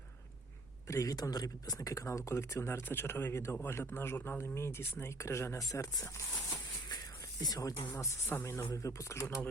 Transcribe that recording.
Привіт вам, дорогі підписники каналу Колекціонер. Це черговий відеоогляд на журнали Мій Дісней Крижане серце. І сьогодні у нас самий новий випуск журналу.